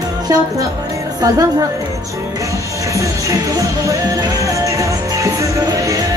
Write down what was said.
ショート小園。